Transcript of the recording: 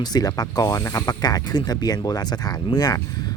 ศิลปากรนะครับ ประกาศขึ้นทะเบียนโบราณสถานเมื่อ